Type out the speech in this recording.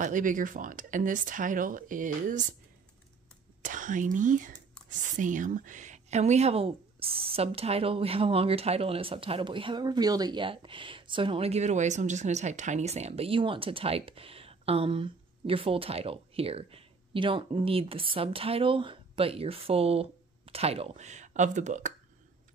Slightly bigger font. And this title is Tiny Sam. And we have a subtitle, we have a longer title and a subtitle, but we haven't revealed it yet. So I don't want to give it away, so I'm just going to type Tiny Sam. But you want to type your full title here. You don't need the subtitle, but your full title of the book.